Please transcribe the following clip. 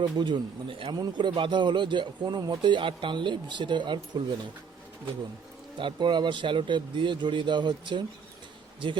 বুঝুন, মানে এমন করে বাঁধা হলো যে কোনো মতেই আর টানলে সেটা আর খুলবে না। দেখুন, তারপর আবার স্যালো টেপ দিয়ে জড়িয়ে দেওয়া হচ্ছে। যে।